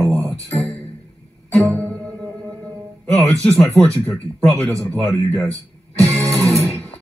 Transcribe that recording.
A lot. Oh, it's just my fortune cookie. Probably doesn't apply to you guys.